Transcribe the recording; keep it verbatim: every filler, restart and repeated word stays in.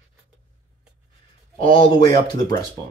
All the way up to the breastbone.